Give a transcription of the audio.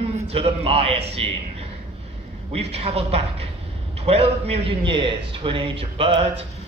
To the Miocene. We've traveled back 12 million years to an age of birds,